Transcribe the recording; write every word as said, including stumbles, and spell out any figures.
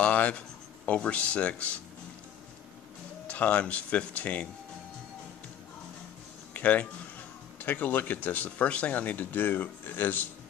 Five over six times fifteen. Okay, take a look at this. The first thing I need to do is